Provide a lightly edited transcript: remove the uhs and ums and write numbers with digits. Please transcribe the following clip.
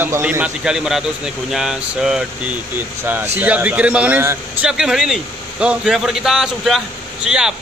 53.500 negonya sedikit saja. Siap dikirim Bang Anis? Siap kirim hari ini. Oh. Driver kita sudah siap.